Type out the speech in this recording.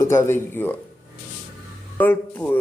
കൊടുക്കാതിരിക്കുക.